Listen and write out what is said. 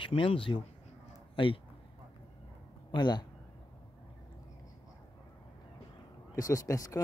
Menos eu. Aí. Olha lá. Pessoas pescando.